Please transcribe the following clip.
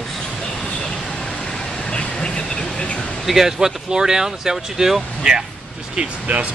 So you guys wet the floor down? Is that what you do? Yeah, just keeps the dust.